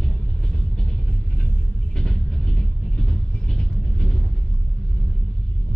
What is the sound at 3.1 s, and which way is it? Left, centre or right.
Train, centre.